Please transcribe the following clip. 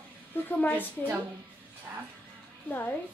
Look at my screen. Just double tap. No.